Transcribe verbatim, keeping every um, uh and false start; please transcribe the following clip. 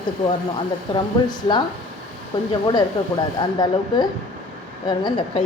வரணும். அந்த க்ரம்பிள்ஸ்லாம் கொஞ்சம் கூட இருக்கக்கூடாது. அந்த அளவுக்கு பாருங்க, இந்த கை.